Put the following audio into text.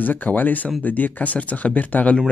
زه کولی سم د دې کسر څخه بیرته هغه لومړی.